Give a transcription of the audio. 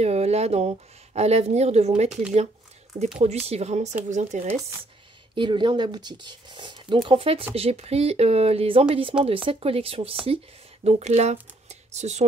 là à l'avenir de vous mettre les liens des produits si vraiment ça vous intéresse et le lien de la boutique. Donc en fait, j'ai pris les embellissements de cette collection-ci. Donc là, ce sont